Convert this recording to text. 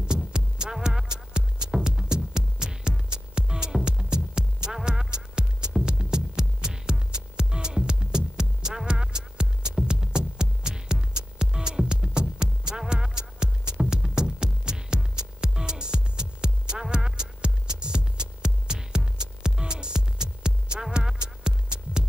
(no speech)